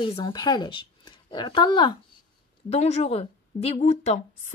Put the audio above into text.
بحالاش؟ عطا الله dangereux، dégoûtant.